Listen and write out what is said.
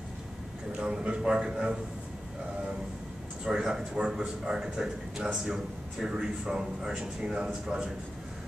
Okay, we're down the milk market now. I was very happy to work with architect Ignacio Tiveri from Argentina on this project.